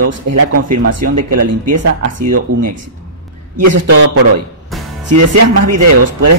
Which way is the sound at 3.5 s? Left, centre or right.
Right.